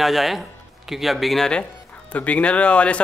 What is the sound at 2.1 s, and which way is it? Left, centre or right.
Speech, left.